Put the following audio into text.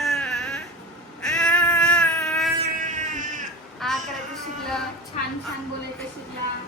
आ करायचं शिकलं, छान छान बोलायचं शिकला.